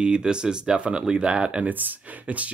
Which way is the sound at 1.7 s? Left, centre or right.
Right.